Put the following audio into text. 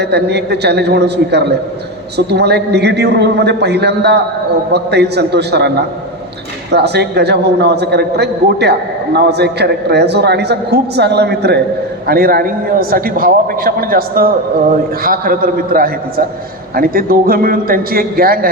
त्यांनी एक ते चॅलेंज म्हणून स्वीकारलं आहे. सो तुम्हाला एक निगेटिव्ह रोलमध्ये पहिल्यांदा बघता येईल संतोष सरांना. तर असं एक गजाभाऊ नावाचं कॅरेक्टर आहे, गोट्या नावाचं एक कॅरेक्टर आहे, जो राणीचा खूप चांगला मित्र आहे आणि राणीसाठी भावापेक्षा पण जास्त हा खरं तर मित्र आहे तिचा. आणि ते दोघं मिळून त्यांची एक गँग आहे.